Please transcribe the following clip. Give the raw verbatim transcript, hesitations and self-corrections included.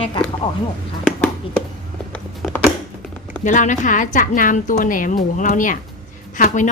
อากาศเขาออกให้หมดนะคะแล้วก็ปิด เดี๋ยวเรานะคะจะนำตัวแหนมหมูของเราเนี่ย พักไว้น